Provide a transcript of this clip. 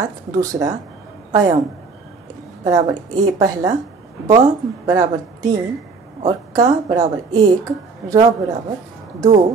दूसरा अयम बराबर ए पहला, ब बराबर 3 और का बराबर 1, र बराबर 2।